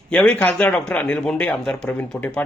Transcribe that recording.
यावेळी खासदार डॉक्टर अनिल बोंडे, आमदार प्रवीण पोटे.